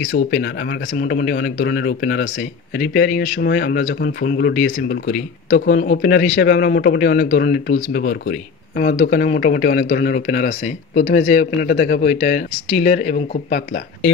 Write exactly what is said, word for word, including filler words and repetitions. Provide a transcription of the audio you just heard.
কিছু ওপেনার। আমার কাছে মোটামুটি অনেক ধরনের ওপেনার আছে। রিপেয়ারিংয়ের সময় আমরা যখন ফোনগুলো ডিসঅ্যাসেম্বল করি তখন ওপেনার হিসেবে আমরা মোটামুটি অনেক ধরনের টুলস ব্যবহার করি। আমার দোকানে মোটামুটি অনেক ধরনের ওপেনার আছে। প্রথমে যে ওপেনারটা দেখাবো এটা স্টিলের এবং খুব পাতলা। এই।